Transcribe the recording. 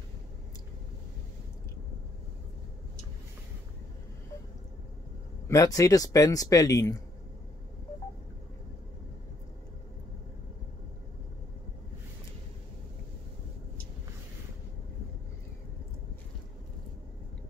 Mercedes-Benz Berlin.